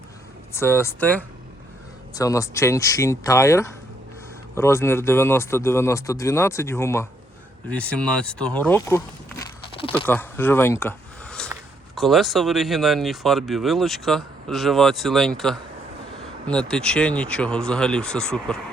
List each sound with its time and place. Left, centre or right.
0.5 s speech: centre